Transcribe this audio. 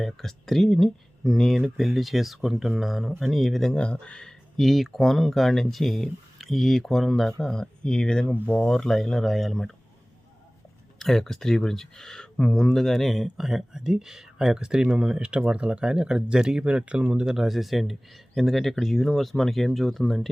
యొక్క స్త్రీని నేను పెళ్లి చేసుకుంటున్నాను అని ఈ విధంగా ఈ కోణం కాడి నుంచి ఈ కోణం దాకా ఈ విధంగా బార్ లైన్లో రాయాలన్నమాట. ఆ యొక్క స్త్రీ గురించి ముందుగానే అది ఆ యొక్క స్త్రీ మిమ్మల్ని ఇష్టపడతా, కానీ అక్కడ జరిగిపోయినట్లు ముందుగా రాసేసేయండి. ఎందుకంటే ఇక్కడ యూనివర్స్ మనకి ఏం చెబుతుందంటే.